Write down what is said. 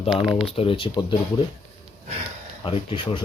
দাঁড়ানো অবস্থায় রয়েছে পদ্মের উপরে। আরেকটি সরস্বতী।